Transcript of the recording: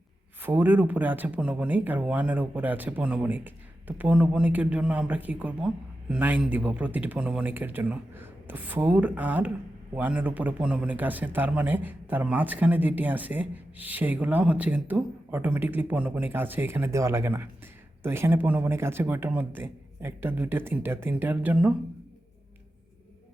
ফোরের উপরে আছে পৌনঃপুনিক আর ওয়ানের উপরে আছে পৌনঃপুনিক। তো পৌনঃপুনিকের জন্য আমরা কি করব? 9 দিব প্রতিটি পৌনঃপুনিকের জন্য। তো 4 আর ওয়ানের উপরে পৌনঃপুনিক আছে, তার মানে তার মাঝখানে যেটি আছে সেইগুলো হচ্ছে কিন্তু অটোমেটিকলি পৌনঃপুনিক আছে, এখানে দেওয়া লাগে না। তো এখানে পৌনঃপুনিক আছে কয়টার মধ্যে? একটা, দুইটা, তিনটা, তিনটার জন্য।